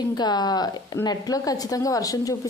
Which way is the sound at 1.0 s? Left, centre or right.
Left.